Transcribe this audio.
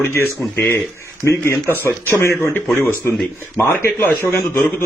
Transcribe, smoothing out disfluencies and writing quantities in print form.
పొడి చేసుకుంటే మీకు ఎంత స్వచ్ఛమైనటువంటి పొడి వస్తుంది. మార్కెట్లో అశ్వగంధ దొరుకుతుంది.